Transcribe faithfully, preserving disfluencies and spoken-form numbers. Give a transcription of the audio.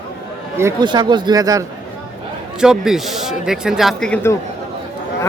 একুশ আগস্ট দুই হাজার চব্বিশ। দেখছেন যে আজকে কিন্তু।